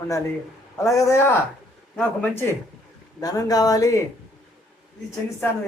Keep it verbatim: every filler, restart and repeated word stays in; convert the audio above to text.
ఉండాలి. అలాగదయా నాకు మంచి ధనం కావాలి. ఇది శనిస్థానం.